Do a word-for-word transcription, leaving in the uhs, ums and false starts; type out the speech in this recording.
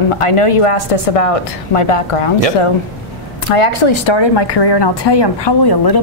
I know you asked us about my background, Yep. so I actually started my career, and I'll tell you, I'm probably a little